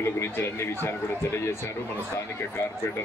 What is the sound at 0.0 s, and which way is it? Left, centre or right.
Speech, left.